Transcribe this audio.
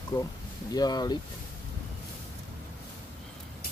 Garlic.